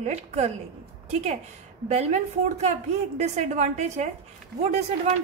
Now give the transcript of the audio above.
कर लेगी। ठीक है, बेलमैन फोर्ड का भी एक डिसएडवांटेज है, वो डिसएडवांटेज।